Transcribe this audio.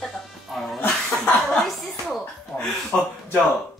あ、美味しそう。あ、じゃあ。